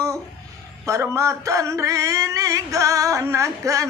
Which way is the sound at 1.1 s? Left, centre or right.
Right.